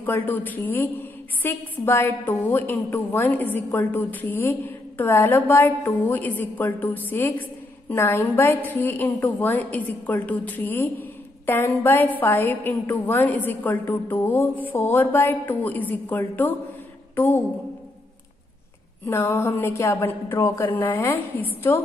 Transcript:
Equal to 3, 6 by 2 into 1 is equal to 3, 12 by 2 is equal to 6, 9 by 3 into 1 is equal to 3, 10 by 5 into 1 is equal to 2, 4 by 2 is equal to 2। Now हमने क्या draw करना है?